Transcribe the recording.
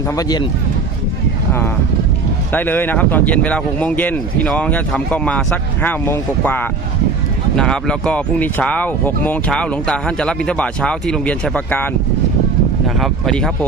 ทำวัดเย็น ได้เลยนะครับ ตอนเย็นเวลา6โมงเย็นพี่น้องจะทำก็มาสัก5โมงกว่าๆนะครับ แล้วก็พรุ่งนี้เช้า6โมงเช้าหลวงตาท่านจะรับบิณฑบาตเช้าที่โรงเรียนชัยปราการ นะครับสวัสดีครับผม